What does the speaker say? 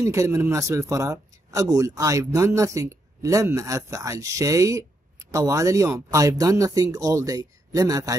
الكلمة المناسبة للفراغ؟ أقول I've done nothing، لم أفعل شيء طوال اليوم. I've done nothing all day، لم أفعل.